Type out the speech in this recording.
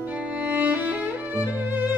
(no speech)